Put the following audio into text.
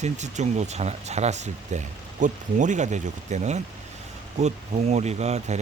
cm 정도 자랐을 때 꽃 봉오리가 되죠. 그때는 꽃 봉오리가.